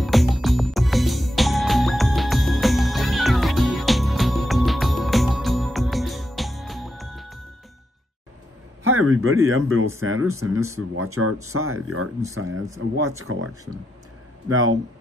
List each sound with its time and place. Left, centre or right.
0.0 s music: centre
8.8 s speech: right
14.5 s speech: right